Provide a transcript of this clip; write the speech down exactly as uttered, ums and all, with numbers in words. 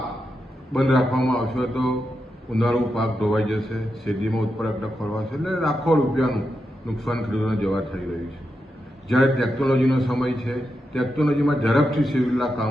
બંધ રાખવામાં આવશે તો ઉનાળુ પાક ધોવાઈ જશે, શેરડીમાં ઉત્પાદકતા ખોરવાશે, એટલે લાખો રૂપિયાનું નુકસાન ખેડૂતોને જવા થઈ રહ્યું છે. જ્યારે ટેકનોલોજીનો સમય છે, ટેકનોલોજીમાં ઝડપથી સિવિલના કામ.